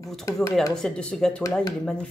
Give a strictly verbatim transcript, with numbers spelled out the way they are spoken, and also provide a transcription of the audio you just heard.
Vous trouverez la recette de ce gâteau-là, il est magnifique.